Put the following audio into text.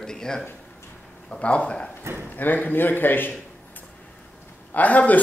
At the end about that. And then communication. I have this